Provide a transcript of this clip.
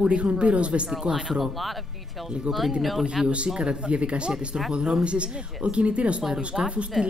Που ρίχνουν πυροσβεστικό αφρό. Λίγο πριν την απογείωση, κατά τη διαδικασία της τροχοδρόμησης, ο κινητήρας του αεροσκάφους.